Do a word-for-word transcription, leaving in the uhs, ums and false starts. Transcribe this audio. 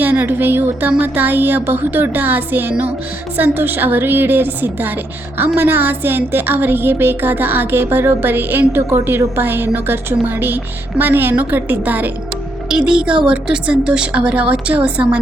ನಡುವೆಯೂ ತಮ್ಮ ತಾಯಿಯ ಬಹುದೊಡ್ಡ ಆಸೆಯನ್ನು ಸಂತೋಷ್ ಅವರು ಈಡೇರಿಸಿದ್ದಾರೆ. ಅಮ್ಮನ ಆಸೆಯಂತೆ ಅವರಿಗೆ ಬೇಕಾದ ಹಾಗೆ ಬರೋಬ್ಬರಿ ಎಂಟು ಕೋಟಿ ರೂಪಾಯಿಯನ್ನು ಖರ್ಚು ಮಾಡಿ ಮನೆಯನ್ನು ಕಟ್ಟಿದ್ದಾರೆ. ಇದೀಗ ವರ್ತೂರ್ ಸಂತೋಷ್ ಅವರ ಹೊಚ್ಚ ಹೊಸ ಮನೆ.